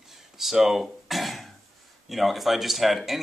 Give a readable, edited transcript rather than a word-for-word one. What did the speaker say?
So, you know, if I just had